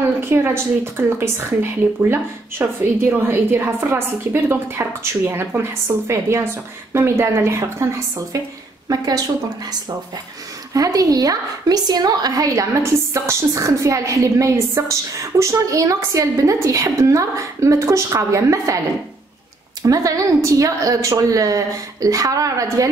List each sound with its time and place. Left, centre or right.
0.2 s a woman's voice: right
8.8 s a woman's voice: right
10.7 s a woman's voice: right
19.8 s a woman's voice: right